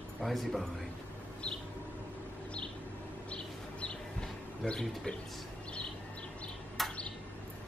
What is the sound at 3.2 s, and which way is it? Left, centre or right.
Bird, centre.